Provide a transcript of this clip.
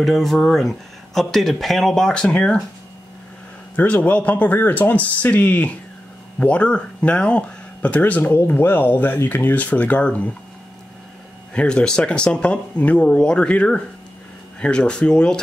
Over and updated panel box in here. There is a well pump over here. It's on city water now, but there is an old well that you can use for the garden. Here's their second sump pump, newer water heater. Here's our fuel oil.